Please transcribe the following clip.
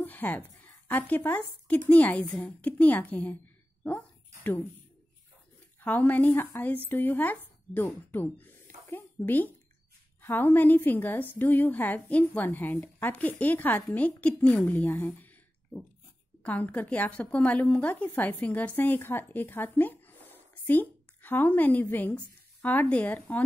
Have? आपके पास कितनी eyes हैं, कितनी आंखें हैं? तो 2। How many eyes do you have? 2। Okay. B, how many fingers do you have in one hand? आपके एक हाथ में कितनी उंगलियां हैं? काउंट करके आप सबको मालूम होगा कि 5 फिंगर्स हैं एक हाथ में। C, how many wings are there on